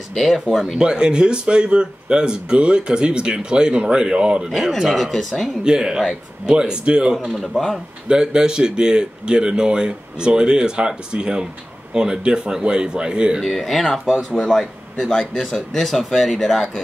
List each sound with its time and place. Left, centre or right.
0.1 s speech: centre
0.7 s speech: centre
4.5 s speech: centre
5.6 s speech: centre
7.3 s speech: centre
8.1 s speech: centre
13.4 s speech: centre